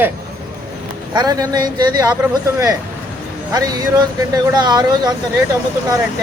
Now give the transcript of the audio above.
ధర నిర్ణయించేది ఆ ప్రభుత్వమే. మరి ఈ రోజు కంటే కూడా ఆ రోజు అంత రేటు అమ్ముతున్నారంటే.